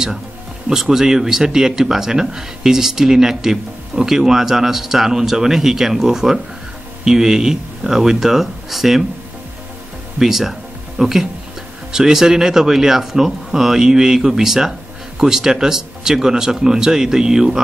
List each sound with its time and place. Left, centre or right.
0.7 s speech: centre
10.1 s speech: centre